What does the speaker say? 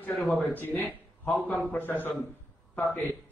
সুচারুভাবে চীনে হংকং প্রশাসন তাকে।